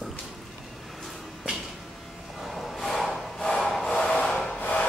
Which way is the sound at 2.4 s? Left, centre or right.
Centre.